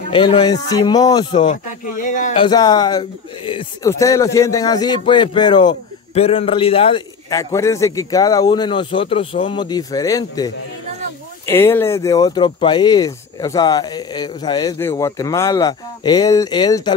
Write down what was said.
En lo encimoso. O sea, ustedes lo sienten así, pues, pero en realidad, acuérdense que cada uno de nosotros somos diferentes. Él es de otro país, o sea, es de Guatemala. Él tal